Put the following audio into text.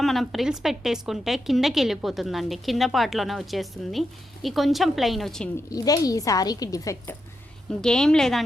మనం ప్రిల్స్ పెట్టేసుకుంటే కిందకి వెళ్ళిపోతుందండి, కింద పార్ట్లోనే వచ్చేస్తుంది. ఈ కొంచెం ప్లెయిన్ వచ్చింది. ఇదే ఈ శారీకి డిఫెక్ట్, ఇంకేం లేదండి.